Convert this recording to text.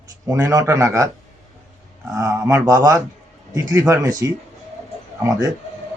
8:45 নাগাদ আমার বাবা তিতলি ফার্মেসি আমাদের।